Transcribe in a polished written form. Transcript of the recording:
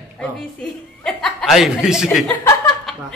IBC. IBC.